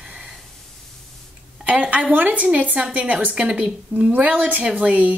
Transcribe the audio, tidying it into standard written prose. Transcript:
And I wanted to knit something that was going to be relatively